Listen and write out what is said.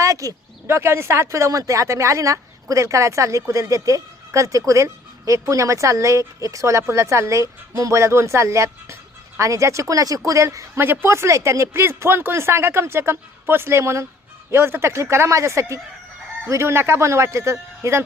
की डोक्यावर हात फिरव म्हणते. आता मी आली ना, कुरेल करायला चालली, कुरेल देते, करते कुरेल. एक पुण्यामध्ये चाललंय, एक सोलापूरला चाललंय, मुंबईला दोन चालल्यात. आणि ज्याची कुणाची कुरेल म्हणजे पोचलंय त्यांनी प्लीज फोन करून सांगा कमसे कम पोचलंय म्हणून. एवढं तर तकलीफ करा माझ्यासाठी. व्हिडिओ नका बनवू वाटले तर निदान.